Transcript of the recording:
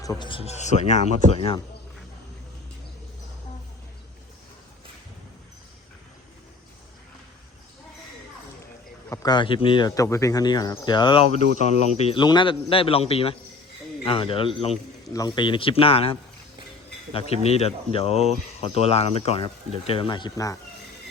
สวยงามครับสวยงาม ครับก็คลิปนี้เดี๋ยวจบไปเพียงเท่านี้ก่อนครับ เดี๋ยวเราไปดูตอนลองตีลุงน่าจะได้ไปลองตีไหม เดี๋ยว ลองตีในคลิปหน้านะครับ แล้วคลิปนี้เดี๋ยวขอตัวลากันไปก่อนครับ เดี๋ยวเจอกันใหม่คลิปหน้า